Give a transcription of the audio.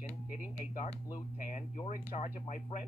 Getting a dark blue tan. You're in charge of my friend.